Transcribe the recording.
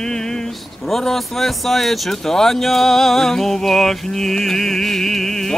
Пророцтва Ісаї читання. Будьмо уважні.